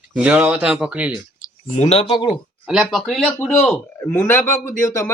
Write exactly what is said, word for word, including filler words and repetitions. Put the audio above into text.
લેવડો હવે તમે પકડી લે. મુના પકડું. એટલે પકડી લે કુડો. મુના પકડું દેવ તમારે.